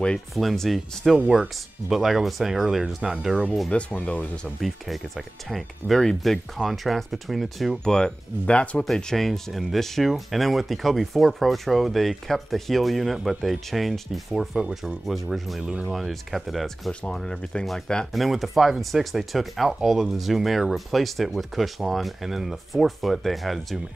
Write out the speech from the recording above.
Flimsy, still works, but like I was saying earlier, just not durable. This one though is just a beefcake. It's like a tank. Very big contrast between the two, but that's what they changed in this shoe. And then with the Kobe 4 Protro, they kept the heel unit, but they changed the forefoot, which was originally Lunarlon. They just kept it as Cushlon and everything like that. And then with the 5 and 6, they took out all of the Zoom Air, replaced it with Cushlon, and then the forefoot, they had Zoom